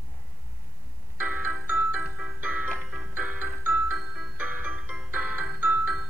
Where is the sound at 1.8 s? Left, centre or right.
Centre.